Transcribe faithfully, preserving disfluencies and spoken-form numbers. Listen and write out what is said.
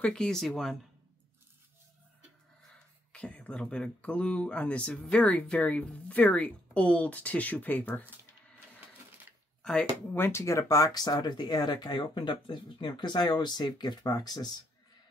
Quick, easy one. Okay, a little bit of glue on this very, very, very old tissue paper. I went to get a box out of the attic. I opened up the, you know, because I always save gift boxes.